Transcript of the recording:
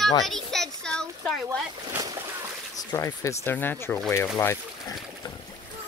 Life. Already said so. Sorry, what? Strife is their natural way of life.